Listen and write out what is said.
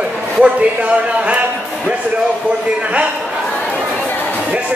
$14 now half. Yes or no, 14 and a half. Yes.